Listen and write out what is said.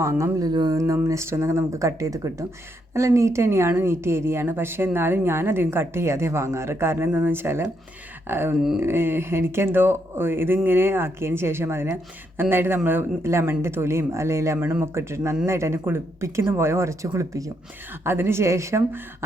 വാങ്ങാം. ലുലുന്നും നെസ്റ്റോന്നൊക്കെ നമുക്ക് കട്ട് ചെയ്ത് കിട്ടും. നല്ല നീറ്റ് തന്നെയാണ്, നീറ്റ് ഏരിയയാണ്. പക്ഷേ എന്നാലും ഞാനധികം കട്ട് ചെയ്യാതെ വാങ്ങാറ്. കാരണം എന്താണെന്ന് വെച്ചാൽ എനിക്കെന്തോ ഇതിങ്ങനെ ആക്കിയതിന് ശേഷം അതിനെ നന്നായിട്ട് നമ്മൾ ലെമണിന്റെ തൊലിയും അല്ലെങ്കിൽ ലെമണും ഒക്കെ ഇട്ടിട്ട് നന്നായിട്ട് അതിനെ കുളിപ്പിക്കുന്ന പോലെ ഉരച്ച് കുളിപ്പിക്കും. അതിന് ശേഷം.